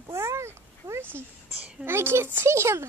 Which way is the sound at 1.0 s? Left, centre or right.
Right.